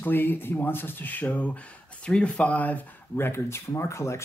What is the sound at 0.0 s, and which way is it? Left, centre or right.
Speech, left.